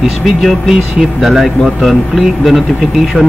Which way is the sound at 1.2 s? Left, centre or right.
Centre.